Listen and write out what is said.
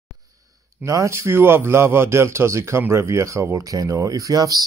Night view of lava deltas in Cumbre Vieja volcano. If you have